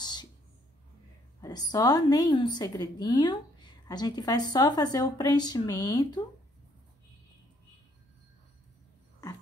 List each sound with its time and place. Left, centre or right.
0.0 s whispering: centre
1.4 s a woman's voice: centre